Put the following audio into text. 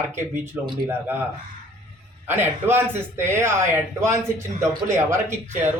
RK బీచ్లో ఉండేలాగా అని అడ్వాన్స్ ఇస్తే, ఆ అడ్వాన్స్ ఇచ్చిన డబ్బులు ఎవరికి ఇచ్చారు?